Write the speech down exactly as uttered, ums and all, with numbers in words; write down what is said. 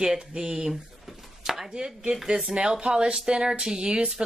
Get the, I did get this nail polish thinner to use for